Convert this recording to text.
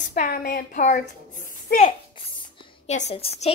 Spider-Man Part 6. Yes, it's